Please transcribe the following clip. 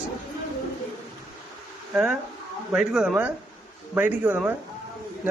బయటికి పోదామా? బయటికి పోదామా?